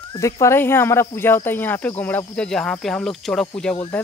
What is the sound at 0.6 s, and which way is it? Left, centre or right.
Speech, left.